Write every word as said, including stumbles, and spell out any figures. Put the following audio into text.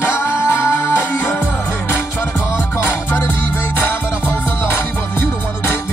Yeah, try to call the call, try to leave a time, but I false alarm. It wasn't you the one who did me.